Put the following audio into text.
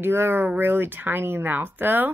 Do have a really tiny mouth though.